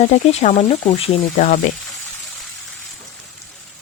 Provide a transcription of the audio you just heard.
মশলাটাকে সামান্য কষিয়ে নিতে হবে।